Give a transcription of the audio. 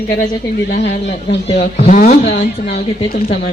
शंकराच्या पिंडीला हार घालते वाकून. हा? रावांचं नाव घेते तुमचा मान.